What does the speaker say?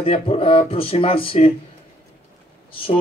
Di approssimarsi.